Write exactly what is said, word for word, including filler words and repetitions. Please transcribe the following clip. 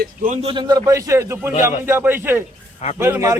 दोन दिवस नंतर पैसे झोपून घ्या, मग द्या पैसे. बैल.